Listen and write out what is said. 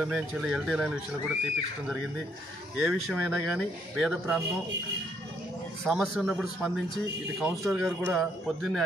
చెల్లి LT line విషయంలో కూడా తీపించడం జరిగింది. ఏ విషయమైనా కానీ పేద ప్రాంతం సమస్య ఉన్నప్పుడు స్పందించి ఇటు కౌన్సిలర్ గారు కూడా పొద్దున్నే.